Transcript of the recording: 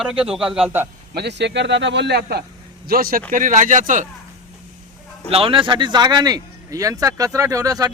आरोग्य धोक्यात घालता. म्हणजे शेखर दादा बोलले आता, जो शेतकरी राजाचं लावण्यासाठी जागा नाही, यांचा कचरा ठेवण्यासाठी.